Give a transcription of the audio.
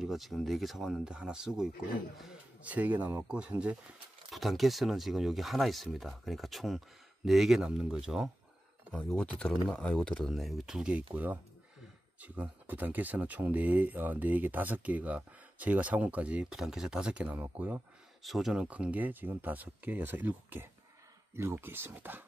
우리가 지금 4개 사왔는데 하나 쓰고 있고요. 3개 남았고 현재 부탄가스는 지금 여기 하나 있습니다. 그러니까 총 4개 남는 거죠. 요것도 들었나? 아, 요것도 들었네. 여기 2개 있고요. 지금 부탄가스는 총 4개, 5개가 저희가 사온 것까지 부탄가스 5개 남았고요. 소주는 큰 게 지금 5개, 6, 7개, 7개 있습니다.